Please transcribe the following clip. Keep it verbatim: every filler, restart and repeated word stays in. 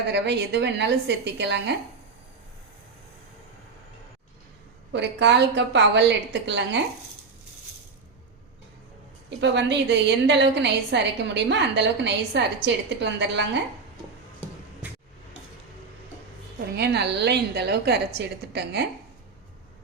ரவை எது வேணாலும் சேர்த்திக்கலாங்க. ஒரு கால் கப் அவல் எடுத்துக்கலாங்க. இப்போ வந்து இது எந்த அளவுக்கு நைஸாக அரைக்க முடியுமோ அந்த அளவுக்கு நைஸாக அரைச்சி எடுத்துகிட்டு வந்துடலாங்க. பாருங்க, நல்லா இந்த அளவுக்கு அரைச்சி எடுத்துட்டேங்க.